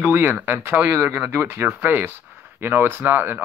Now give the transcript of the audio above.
And tell you they're going to do it to your face. You know, it's not an